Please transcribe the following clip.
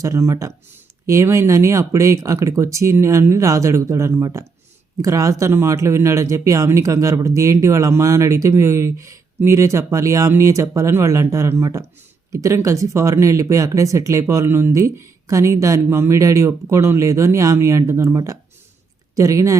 అనమాట. ఏమైందని అప్పుడే అక్కడికి వచ్చి అని రాజు అడుగుతాడు అనమాట. ఇంకా రాజు తన మాటలు విన్నాడని చెప్పి ఆమెని కంగారు పడుతుంది. ఏంటి వాళ్ళ అమ్మ అని అడిగితే మీరే చెప్పాలి, ఆమెనియే చెప్పాలని వాళ్ళు అంటారనమాట. ఇద్దరం కలిసి ఫారెన్ వెళ్ళిపోయి అక్కడే సెటిల్ అయిపోవాలని ఉంది, కానీ దానికి మమ్మీ డాడీ ఒప్పుకోవడం లేదు అని ఆమె అంటుందన్నమాట. జరిగిన.